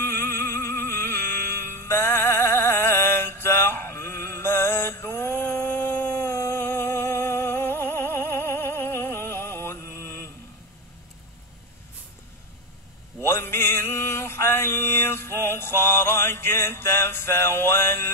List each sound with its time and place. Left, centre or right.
0.0 s music: left
13.2 s mantra: left